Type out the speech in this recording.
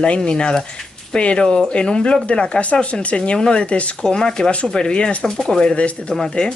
Online ni nada. Pero en un blog de la casa os enseñé uno de Tescoma que va súper bien. Está un poco verde este tomate, ¿eh?